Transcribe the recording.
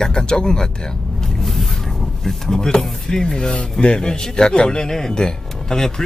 약간 적은 것 같아요. 옆에도 트림이랑 네네. 이런 시트도 약간, 원래는 네. 다 그냥.